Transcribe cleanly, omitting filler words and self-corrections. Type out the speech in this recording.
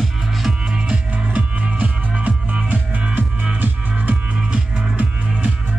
(no speech)